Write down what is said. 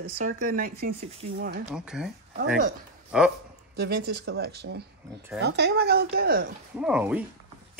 Circa 1961. Okay. Oh, look. Oh. The vintage collection. Okay. Okay, I gotta look that up. Come on, we.